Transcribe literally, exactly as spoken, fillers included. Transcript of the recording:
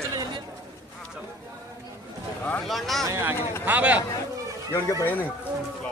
हाँ भैया, ये उनके बहन है।